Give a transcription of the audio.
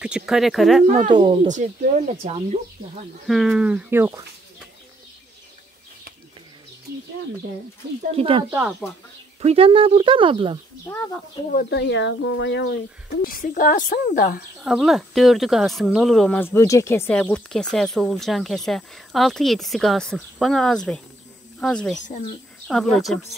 Küçük kare kare moda oldu. Böyle cam yok ya hani. Yok. Gidem de. Gidem. Daha bak. Puydanlar burada mı ablam? Daha bak kovada ya, kovaya koy. İkisi kalsın da. Abla dördü kalsın, ne olur olmaz. Böcek kese, kurt kese, soğulcan kese. Altı yedisi kalsın. Bana az ver. Az ver. Sen Ablacığım.